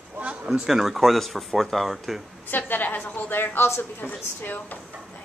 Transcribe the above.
Huh? I'm just going to record this for fourth hour too. Except that it has a hole there, also because it's too.